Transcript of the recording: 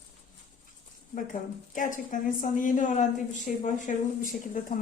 Bakalım. Gerçekten insanın yeni öğrendiği bir şeyi başarılı bir şekilde.